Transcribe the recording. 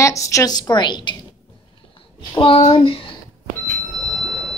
That's just great. Go on.